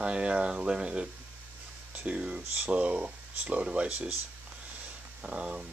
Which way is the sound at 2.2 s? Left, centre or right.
Right.